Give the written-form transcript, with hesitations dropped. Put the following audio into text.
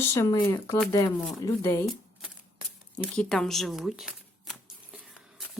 Ми кладемо людей, які там живуть.